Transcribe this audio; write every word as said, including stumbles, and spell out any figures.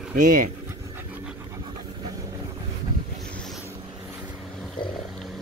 นี่